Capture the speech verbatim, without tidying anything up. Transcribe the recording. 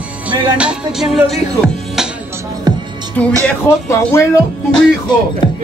Me ganaste, ¿quién lo dijo? Tu viejo, tu abuelo, tu hijo.